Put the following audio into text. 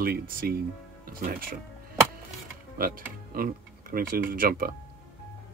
Deleted scene. That's an extra. But coming soon to Jumper.